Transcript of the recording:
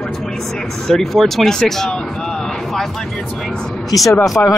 26. 34.26. About 500 swings. He said about 500.